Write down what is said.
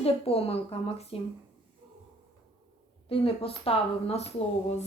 Де помилка, Максим? Ти не поставив на слово.